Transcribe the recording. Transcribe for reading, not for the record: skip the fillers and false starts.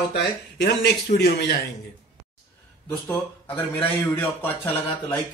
होता है ये हम नेक्स्ट वीडियो में जानेंगे। दोस्तों, अगर मेरा ये वीडियो आपको अच्छा लगा तो लाइक।